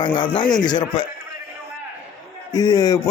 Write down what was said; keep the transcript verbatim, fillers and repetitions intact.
அதுதாங்க இங்கே சிறப்பு. இது.